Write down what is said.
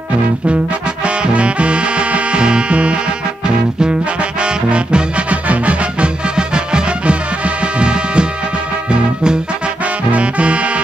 (no speech)